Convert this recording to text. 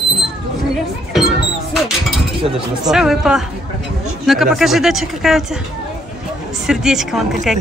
Все выпало. Ну-ка покажи, доча, какая у тебя. Сердечко вон какая.